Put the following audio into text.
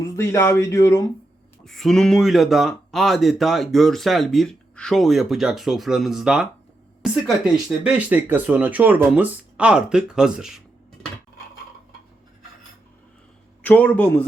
Da ilave ediyorum. Sunumuyla da adeta görsel bir şov yapacak sofranızda. Kısık ateşte 5 dakika sonra çorbamız artık hazır. Çorbamız